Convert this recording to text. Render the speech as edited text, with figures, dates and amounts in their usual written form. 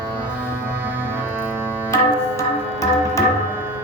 (no speech)